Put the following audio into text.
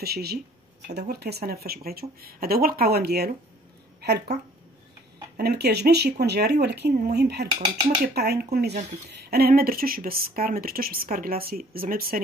كيفاش يجي. هذا هو القياس أنا فاش بغيتو، هذا هو القوام ديالو بحال هكا. أنا ما كيعجبنيش يكون جاري، ولكن المهم بحال هكا. نتوما كيبقى عينكم ميزانكم. أنا ما درتوش بالسكر، ما درتوش بالسكر glacé زعما.